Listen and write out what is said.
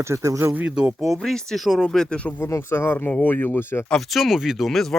Бачите вже в відео по обрізці, що робити, щоб воно все гарно гоїлося. А в цьому відео ми з вами.